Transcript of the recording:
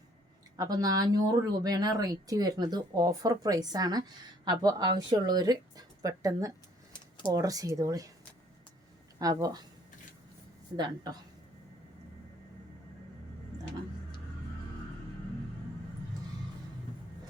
അപ്പോൾ 400 രൂപയാണ് റേറ്റ് വരുന്നത്. ഓഫർ പ്രൈസാണ്. അപ്പോൾ ആവശ്യമുള്ളവർ പെട്ടെന്ന് ഓർഡർ ചെയ്തോളി. അപ്പോൾ ഇതാണ് കേട്ടോ, ഇതാണ്.